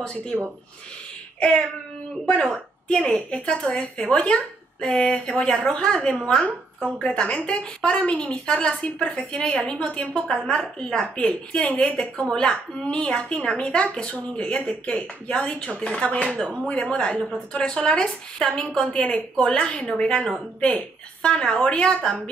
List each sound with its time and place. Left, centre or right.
0.0 s a woman's voice: centre
2.5 s a woman's voice: left
12.3 s speech: centre